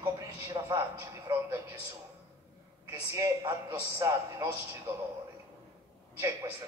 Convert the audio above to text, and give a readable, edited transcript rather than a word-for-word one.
Coprirci la faccia di fronte a Gesù, che si è addossato i nostri dolori. C'è questa